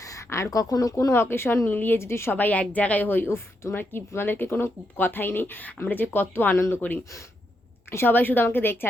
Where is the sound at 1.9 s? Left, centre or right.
Left.